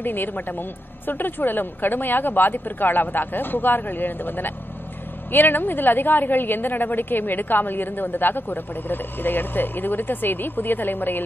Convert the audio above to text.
நீர்மட்டமும் சுற்றுச்சூழலும் கடுமையாக பாதிப்பிற்கு ஆளாவதாக புகார்கள் எழுந்து வந்தன. எனினும் இதில் அதிகாரிகள் எந்த நடவடிக்கையும் எடுக்காமல் இருந்து வந்ததாக கூறப்படுகிறது. இதையடுத்து இதுகுறித்த செய்தி புதிய தலைமுறையில்.